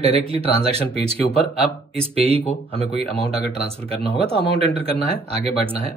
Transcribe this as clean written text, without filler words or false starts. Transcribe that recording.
Directly transaction page के ऊपर। अब इस पेई को हमें कोई अमाउंट अगर ट्रांसफर करना होगा तो अमाउंट एंटर करना है, आगे बढ़ना है।